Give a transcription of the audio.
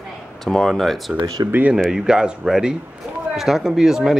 Tomorrow night, so they should be in there. You guys ready? There's not going to be as many.